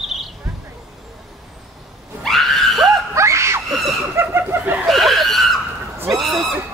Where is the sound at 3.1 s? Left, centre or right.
Right.